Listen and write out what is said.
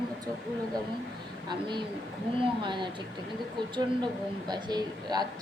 চোখগুলো কেমন, আমি ঘুমও হয় না ঠিকঠাক, কিন্তু প্রচণ্ড ঘুম পায় সেই রাত।